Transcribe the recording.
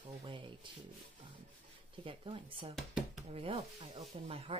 Way to get going. So there we go. I open my heart.